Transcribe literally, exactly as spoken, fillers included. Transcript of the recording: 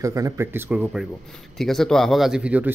কাৰণে প্ৰেক্টিছ কৰিব পাৰিব। ঠিক আছে, তো আহক আজি ভিডিঅ'টো।